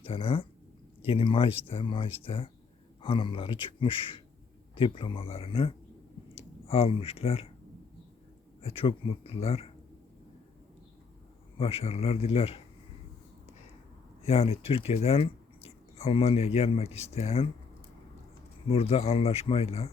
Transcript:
Tane yeni Mayıs'ta hanımları çıkmış, diplomalarını almışlar ve çok mutlular. Başarılar diler. Yani Türkiye'den Almanya'ya gelmek isteyen burada anlaşmayla.